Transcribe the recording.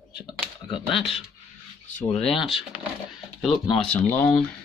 So I got that sorted out. They look nice and long.